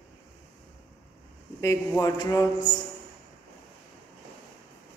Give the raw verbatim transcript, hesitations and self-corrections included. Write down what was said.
Big wardrobes.